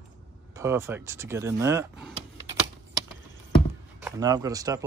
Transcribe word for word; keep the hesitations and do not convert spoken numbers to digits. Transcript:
Perfect to get in there. And now I've got a step